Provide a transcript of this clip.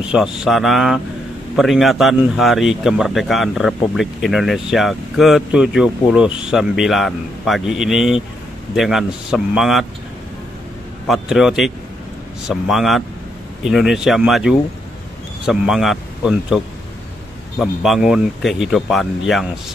Suasana peringatan Hari Kemerdekaan Republik Indonesia ke-79 pagi ini dengan semangat patriotik, semangat Indonesia maju, semangat untuk membangun kehidupan yang